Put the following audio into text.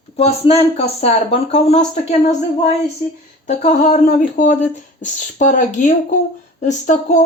Квасненка сербанка у нас таке називається, така гарна виходить, з шпарагівкою, з такою.